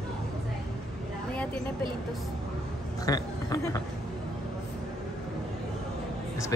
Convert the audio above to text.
Mira, tiene pelitos.